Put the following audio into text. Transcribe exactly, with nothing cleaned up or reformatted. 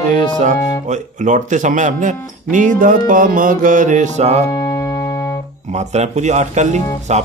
रे सा, और लौटते समय हमने नी ध प म ग रे सा, मात्राएं पूरी आठ कर ली। सा।